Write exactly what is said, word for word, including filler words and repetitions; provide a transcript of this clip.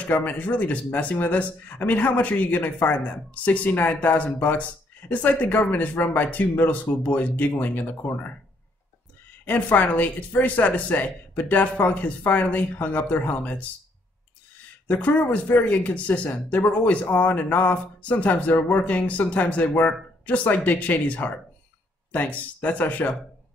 Government is really just messing with us. I mean, how much are you gonna fine them? sixty-nine thousand bucks? It's like the government is run by two middle school boys giggling in the corner. And finally, it's very sad to say, but Daft Punk has finally hung up their helmets. Their career was very inconsistent. They were always on and off. Sometimes they were working, sometimes they weren't, just like Dick Cheney's heart. Thanks. That's our show.